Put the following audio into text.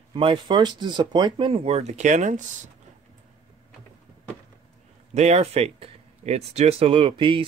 My first disappointment were the cannons. They are fake. It's just a little piece.